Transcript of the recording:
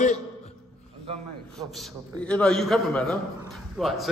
it? I'm gonna make a cup of You know, you cameraman, huh? Right, so.